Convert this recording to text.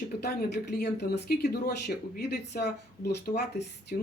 Питання для клієнта: наскільки дорожче обійдеться облаштувати стіну?